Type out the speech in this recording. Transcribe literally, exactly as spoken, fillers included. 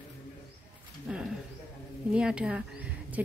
Nah, ini ada.